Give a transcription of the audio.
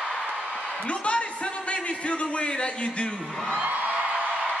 Nobody's ever made me feel the way that you do.